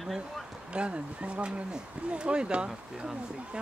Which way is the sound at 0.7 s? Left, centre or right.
Right.